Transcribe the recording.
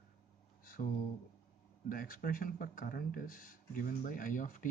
So the expression for current is given by I of t.